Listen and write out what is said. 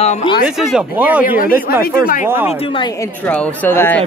This is a blog here. This is my first vlog. Let me do my intro so that.